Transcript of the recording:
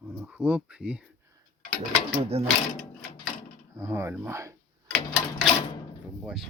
Воно хлоп, і переходить на гальма. Побачимо.